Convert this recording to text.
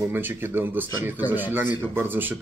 W momencie, kiedy on dostanie to Szybka reakcja. zasilanie, to bardzo szybko.